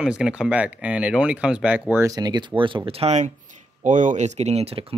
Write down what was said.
It's going to come back, and it only comes back worse, and it gets worse over time. Oil is getting into the